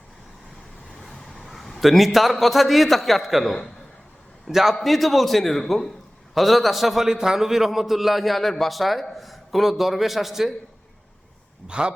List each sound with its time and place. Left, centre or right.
1.2 s vehicle: centre
1.5 s a man's voice: centre
11.7 s speech: right